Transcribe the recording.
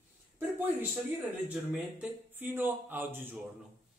Per poi risalire leggermente fino a oggigiorno.